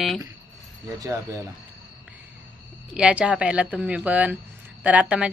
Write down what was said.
या चहा प्यायला. या चहा प्यायला तुम्ही पण. तर आता माझ्या.